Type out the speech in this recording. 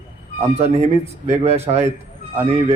आमचा नेहमीच वेगवेगळ्या शाळेत आणि.